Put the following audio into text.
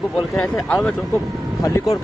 बोल के आए थे। अब मैं तुमको खल्लीकोट।